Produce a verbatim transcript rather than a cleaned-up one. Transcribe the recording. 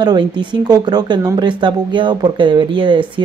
Número veinticinco, creo que el nombre está bugueado porque debería decir.